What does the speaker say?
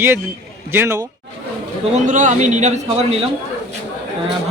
গিয়ে জেনে নেবো। তো বন্ধুরা, আমি নিরামিষ খাবার নিলাম।